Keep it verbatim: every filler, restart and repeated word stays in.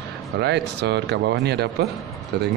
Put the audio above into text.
Alright, so dekat bawah ni ada apa? Kita tengok.